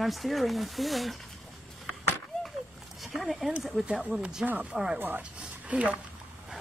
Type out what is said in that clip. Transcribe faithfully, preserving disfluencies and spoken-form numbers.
I'm steering, I'm steering. She kind of ends it with that little jump. All right, watch. Heel.